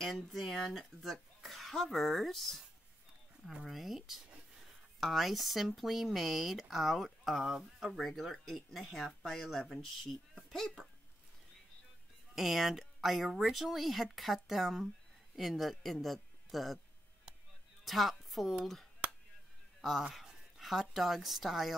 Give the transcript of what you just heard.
And then the covers, all right, I simply made out of a regular 8.5 by 11 sheet of paper. And I originally had cut them in the top fold hot dog style.